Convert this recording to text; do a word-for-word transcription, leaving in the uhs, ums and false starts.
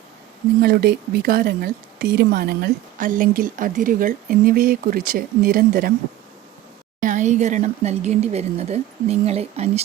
നിങ്ങളുടെ വികാരങ്ങൾ, തീരുമാനങ്ങൾ അല്ലെങ്കിൽ അതിരുകൾ എന്നിവയെക്കുറിച്ച് നിരന്തരം ന്യായീകരണം നൽകേണ്ടിവരുന്നത് നിങ്ങളെ.